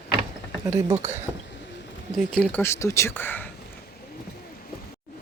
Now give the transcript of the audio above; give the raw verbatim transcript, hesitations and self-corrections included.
Рибок декілька штучок.